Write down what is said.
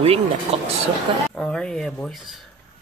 Wing the cocksucker. Alright, yeah, boys.